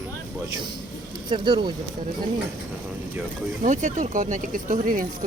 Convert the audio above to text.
Бачу. Це в дорозі все, розумієте? Ага, дякую. Ну, оця турка одна тільки 100 гривень з.